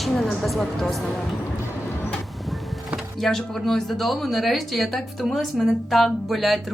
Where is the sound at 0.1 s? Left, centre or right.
Centre.